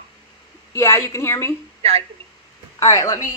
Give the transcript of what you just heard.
Yeah, you can hear me? Yeah, I can. All right, let me